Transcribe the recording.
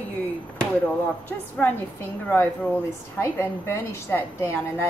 You pull it all off, just run your finger over all this tape and burnish that down, and